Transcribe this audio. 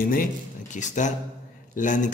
Aquí está, Lanix.